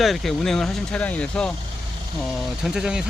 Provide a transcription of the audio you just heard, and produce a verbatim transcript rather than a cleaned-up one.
이렇게 운행을 하신 차량이라서 어, 전체적인.